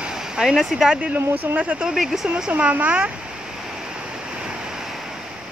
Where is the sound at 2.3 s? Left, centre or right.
Centre.